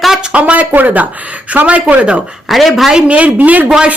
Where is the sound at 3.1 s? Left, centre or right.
Right.